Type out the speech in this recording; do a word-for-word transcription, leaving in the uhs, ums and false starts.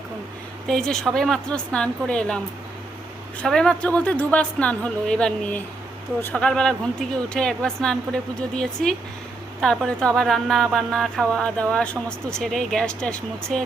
এখন তো এই যে সবে মাত্র স্নান করে এলাম, সবে মাত্র বলতে দুবার স্নান হলো এবার নিয়ে। তো সকালবেলা ঘুম থেকে উঠে একবার স্নান করে পুজো দিয়েছি, তারপরে তো আবার রান্না বান্না খাওয়া দাওয়া সমস্ত ছেড়ে গ্যাস ট্যাস মুছে।